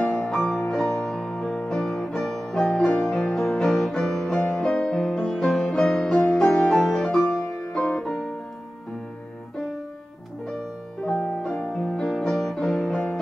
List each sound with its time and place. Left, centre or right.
0.0 s music: left
0.3 s music: centre
4.6 s music: centre
4.9 s music: centre
11.1 s music: centre